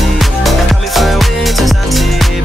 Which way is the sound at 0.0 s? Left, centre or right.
Centre.